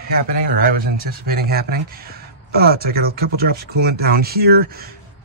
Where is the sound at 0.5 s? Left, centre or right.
Right.